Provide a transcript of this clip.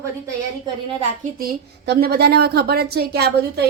બધી તૈયારી કરીને રાખી હતી. તમને બધાને હવે ખબર જ છે કે આ બધું.